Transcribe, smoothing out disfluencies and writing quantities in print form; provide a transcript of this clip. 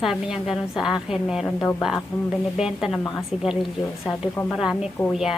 Sabi niya ganun sa akin, meron daw ba akong binibenta ng mga sigarilyo? Sabi ko, marami kuya.